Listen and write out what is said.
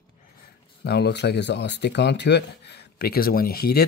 Now it looks like it's all stick onto it because when you heat it,